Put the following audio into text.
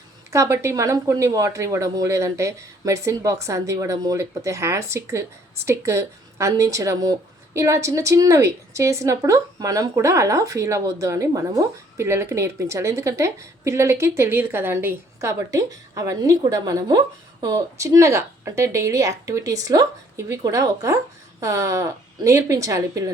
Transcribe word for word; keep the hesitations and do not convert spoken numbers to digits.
కాబట్టి మనం కొన్ని వాటర్ ఇవ్వడము, లేదంటే మెడిసిన్ బాక్స్ అందివ్వడము, లేకపోతే hand stick stick అందించడము, ఇలా చిన్న చిన్నవి చేసినప్పుడు మనం కూడా అలా ఫీల్ అవ్వద్దు అని మనము పిల్లలకి నేర్పించాలి. ఎందుకంటే పిల్లలకి తెలియదు కదండి. కాబట్టి అవన్నీ కూడా మనము చిన్నగా అంటే డైలీ యాక్టివిటీస్లో ఇవి కూడా ఒక నేర్పించాలి పిల్లలకి.